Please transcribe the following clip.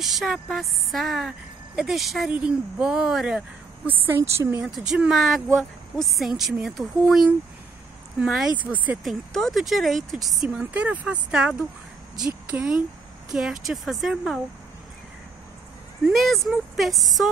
Deixar passar, é deixar ir embora o sentimento de mágoa, o sentimento ruim. Mas você tem todo o direito de se manter afastado de quem quer te fazer mal. Mesmo pessoas.